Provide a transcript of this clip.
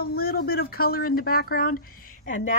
A little bit of color in the background, and that.